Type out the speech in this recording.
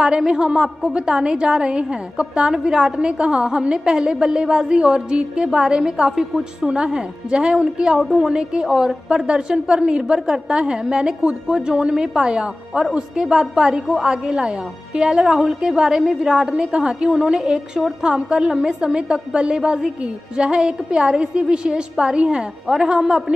बारे में हम आपको बताने जा रहे हैं। कप्तान विराट ने कहा, हमने पहले बल्लेबाजी और जीत के बारे में काफी कुछ सुना है। यह उनके आउट होने के और प्रदर्शन पर निर्भर करता है। मैंने खुद को जोन में पाया और उसके बाद पारी को आगे लाया। केएल राहुल के बारे में विराट ने कहा कि उन्होंने एक शॉट थामकर लंबे समय तक बल्लेबाजी की। यह एक प्यारी सी विशेष पारी है और हम अपनी।